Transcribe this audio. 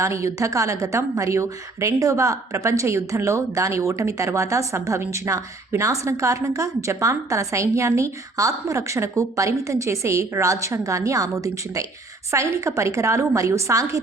దాని యుద్ధకాల గతం మరియు రెండవ ప్రపంచ యుద్ధంలో దాని ఓటమి తర్వాత సంభవించిన వినాశనం కారణంగా జపాన్ తన సైన్యాన్ని ఆత్మరక్షణకు పరిమితం చేసే రాజ్యాంగాన్ని ఆమోదించింది. సైనిక పరికరాలు మరియు సాంకేతిక.